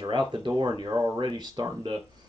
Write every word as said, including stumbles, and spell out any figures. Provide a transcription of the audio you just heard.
Are out the door and you're already starting to